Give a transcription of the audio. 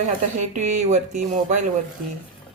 आता हे टीव्हीवरती, मोबाईलवरती.